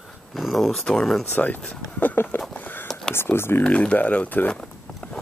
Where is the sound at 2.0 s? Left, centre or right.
Left.